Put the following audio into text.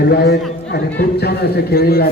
आहेत आणि खूप छान असे खेळी.